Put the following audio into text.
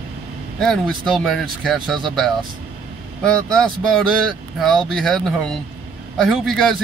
And we still managed to catch us a bass. But that's about it. I'll be heading home. I hope you guys